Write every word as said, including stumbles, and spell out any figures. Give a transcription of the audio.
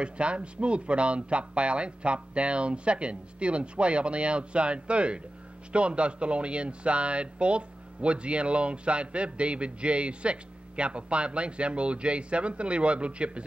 First time, Smoothfoot on top by a length, top down second. Steel and Sway up on the outside third. Storm Dust along the inside fourth. Woodsy in alongside fifth. David J sixth. Gap of five lengths, Emerald J seventh, and Leroy Blue Chip is